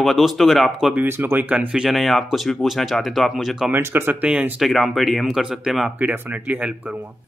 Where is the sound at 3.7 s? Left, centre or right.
Right.